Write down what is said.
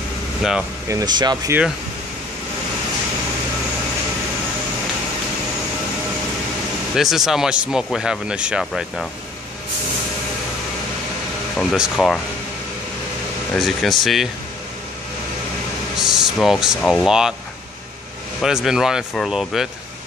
Now in the shop here, this is how much smoke we have in the shop right now from this car. As you can see, smokes a lot, but it's been running for a little bit.